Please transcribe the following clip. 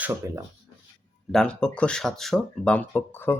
পেলাম। ডান পক্ষ 700, বাম পক্ষ।